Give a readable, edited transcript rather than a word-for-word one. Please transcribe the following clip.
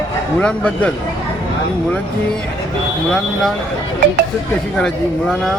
मुलांबद्दल आणि मुलांना विकसित कशी करायची, मुलांना.